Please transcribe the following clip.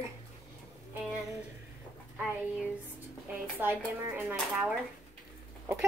And I used a slide dimmer in my tower. Okay.